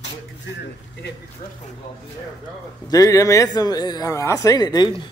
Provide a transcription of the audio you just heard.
Dude, I mean, it's some, I seen it, dude.